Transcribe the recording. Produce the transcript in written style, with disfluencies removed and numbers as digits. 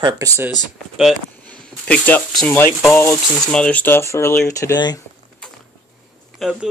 purposes. But picked up some light bulbs and some other stuff earlier today. At the